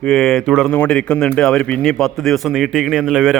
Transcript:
തുടർന്നുകൊണ്ടിരിക്കുന്നുണ്ട്. അവർ പിന്നെയും 10 ദിവസം നീട്ടിക്കണേ എന്നുള്ള വിവരം.